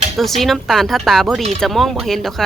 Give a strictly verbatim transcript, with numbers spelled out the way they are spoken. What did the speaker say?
ตัวสีน้ำตาลถ้าตาบ่ดีจะมองบ่เห็นดอกค่ะ